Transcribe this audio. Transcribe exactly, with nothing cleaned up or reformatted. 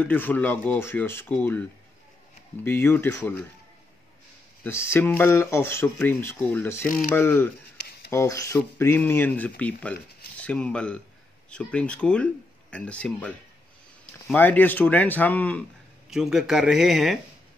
Beautiful logo of your school, beautiful. The symbol of Supreme School, the symbol of Supremians people, symbol, Supreme School and the symbol. My dear students, हम चूंकि कर रहे हैं।